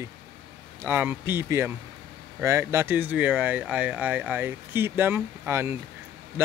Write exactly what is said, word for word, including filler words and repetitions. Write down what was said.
um, P P M, right? That is where I, I, I, I keep them, and